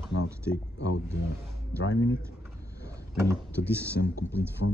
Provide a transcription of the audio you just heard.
Now to take out the drive unit, we need to disassemble complete front.